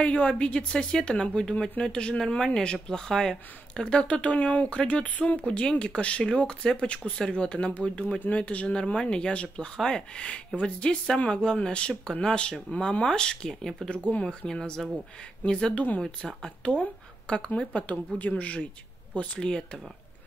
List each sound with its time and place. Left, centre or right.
0.0 s a woman's voice: left
13.8 s a woman's voice: left
14.5 s speech: centre
15.7 s a woman's voice: left
16.0 s a woman's voice: centre